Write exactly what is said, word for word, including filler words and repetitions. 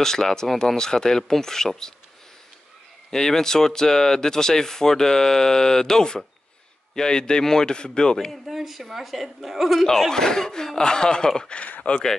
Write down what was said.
Rust laten, want anders gaat de hele pomp verstopt. Ja, je bent een soort... Uh, dit was even voor de doven. Ja, je deed mooi de verbeelding. Nee, dansje, maar als jij het nou... Oh. Oh, oké.